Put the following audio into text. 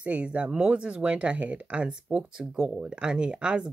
Says that Moses went ahead and spoke to God, and he asked